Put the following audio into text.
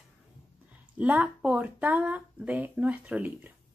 La portada de nuestro libro.